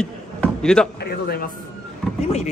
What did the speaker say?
入れた。ありがとうございます。今入れ。